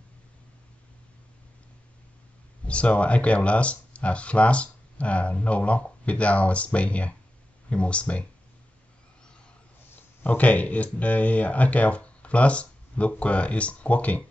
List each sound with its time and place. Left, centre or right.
2.6 s speech: left
10.2 s speech: left